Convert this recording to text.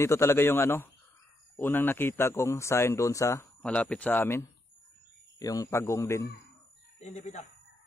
Dito talaga yung ano, unang nakita kong sign doon sa malapit sa amin. Yung pagong din. Hindi pita.